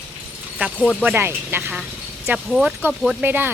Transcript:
ก็โพสต์บ่ได้นะคะ จะโพสต์ก็โพสต์ไม่ได้